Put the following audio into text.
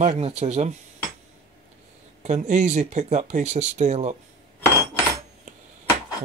Magnetism can easily pick that piece of steel up.